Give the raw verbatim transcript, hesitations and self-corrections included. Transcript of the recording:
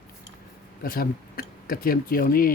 กระทำกระเทียมเจียวนี่